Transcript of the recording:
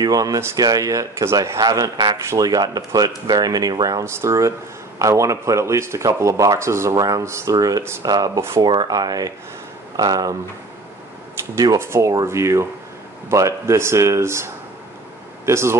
On this guy yet, because I haven't actually gotten to put very many rounds through it. I want to put at least a couple of boxes of rounds through it before I do a full review. But this is